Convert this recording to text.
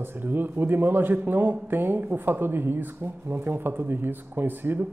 O de mama a gente não tem o fator de risco, não tem um fator de risco conhecido.